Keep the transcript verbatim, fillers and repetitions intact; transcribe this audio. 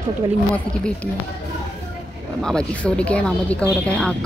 छोटी वाली मौसी की बेटी है। और मामा जी सो रहे हैं, मामा जी का हो रखा है आँख।